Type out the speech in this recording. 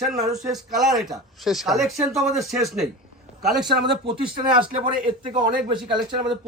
শেষ কালার এটা। শেষ colour। Collection তো আমাদের শেষ নেই। কালেকশন আমাদের প্রতিষ্ঠানে আসলে পরে এর থেকে অনেক বেশি কালেকশন আমাদের।